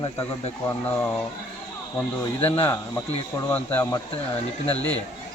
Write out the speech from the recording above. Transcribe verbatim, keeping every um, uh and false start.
ತಗೋಬೇಕು ಅನ್ನೋ ಒಂದು ಇದನ್ನು ಮಕ್ಕಳಿಗೆ ಕೊಡುವಂಥ ಮಟ್ಟ ನಿಟ್ಟಿನಲ್ಲಿ.